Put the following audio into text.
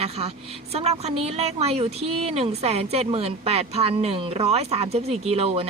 นะคะสำหรับคันนี้เลขมาอยู่ที่ 178,134 กิโล